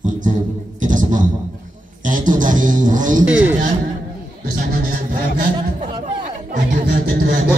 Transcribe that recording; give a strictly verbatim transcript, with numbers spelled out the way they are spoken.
Untuk kita semua, yaitu dari Roy bersama dengan perangkat dan juga ketua.